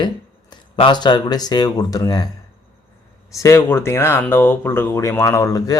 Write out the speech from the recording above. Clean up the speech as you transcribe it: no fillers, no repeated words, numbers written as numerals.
லாஸ்ட்டாக இருக்கக்கூடிய சேவ் கொடுத்துருங்க. சேவ் கொடுத்தீங்கன்னா அந்த வகுப்பில் இருக்கக்கூடிய மாணவர்களுக்கு.